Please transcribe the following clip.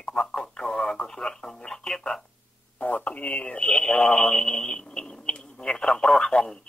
Московского государственного университета. Вот, и в некотором прошлом.